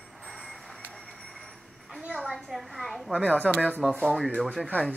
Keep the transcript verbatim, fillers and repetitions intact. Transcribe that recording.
还没有完全开。外面好像没有什么风雨，我先看一下。